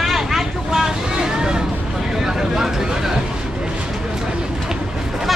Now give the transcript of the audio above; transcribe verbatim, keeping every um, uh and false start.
Hai chục là đi.